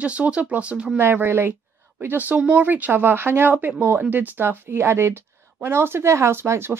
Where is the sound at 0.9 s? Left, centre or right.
Right.